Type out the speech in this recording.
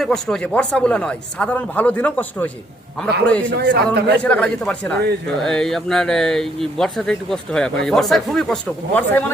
কষ্ট হয়েছে, বর্ষা বলে নয়, সাধারণ ভালো দিনও কষ্ট হয়েছে। আমরা করে এসেছি, সাধারণ মেয়ে ছেলেরা যেতে পারছে না। তো এই আপনার এই বর্ষাতে একটু কষ্ট হয় আপনার এই বর্ষায় খুবই কষ্ট, বর্ষায় মানে।